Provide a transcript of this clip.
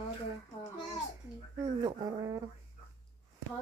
No.